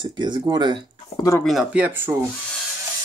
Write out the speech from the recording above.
Sypię z góry. Odrobina pieprzu.